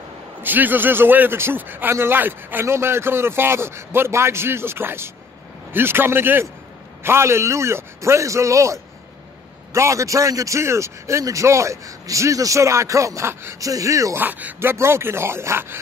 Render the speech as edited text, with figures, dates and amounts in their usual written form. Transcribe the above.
Jesus is the way, the truth, and the life, and no man comes to the Father but by Jesus Christ. He's coming again. Hallelujah. Praise the Lord. God can turn your tears into joy. Jesus said, I come to heal the brokenhearted.